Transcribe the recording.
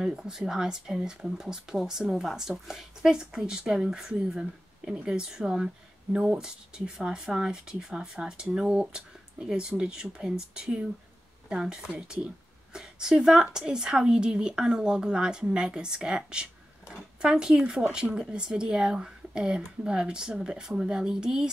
Equals to highest pin, this pin plus plus, and all that stuff. It's basically just going through them, and it goes from 0 to 255, 255 to 0. It goes from digital pins 2 down to 13. So that is how you do the Analogwrite Mega Sketch. Thank you for watching this video, where we just have a bit of fun with LEDs.